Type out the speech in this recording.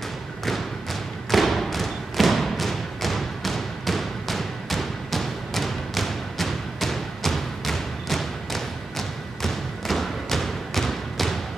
(no speech)